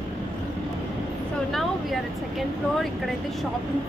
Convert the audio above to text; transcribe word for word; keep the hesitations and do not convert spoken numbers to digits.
So now we're at second floor. ఇక్కడైతే shopping.